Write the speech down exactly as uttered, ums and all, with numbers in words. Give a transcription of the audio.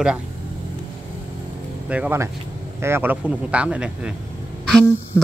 Đại. Đây các bác này. Đây em có nó phun một không tám này này, này. Thanh.